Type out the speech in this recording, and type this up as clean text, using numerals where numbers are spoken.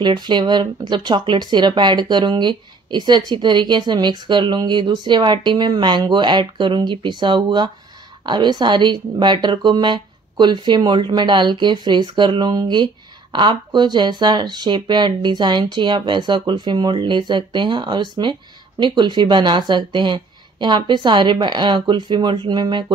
Chocolate flavour मतलब chocolate syrup add करूँगी। इसे अच्छी तरीके से मिक्स कर लूँगी। दूसरे वाटी में मैंगो ऐड करूँगी पिसा हुआ। अब ये सारी बैटर को मैं कुल्फ़ी मोल्ड में डाल के फ्रीज कर लूँगी। आपको जैसा शेप या डिज़ाइन चाहिए आप वैसा कुल्फ़ी मोल्ड ले सकते हैं और उसमें अपनी कुल्फ़ी बना सकते हैं। यहाँ पे सारे कुल्फ़ी मोल्ड में मैं